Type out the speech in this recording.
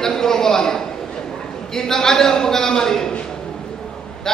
Dan gerombolannya. Kita ada pengalaman itu.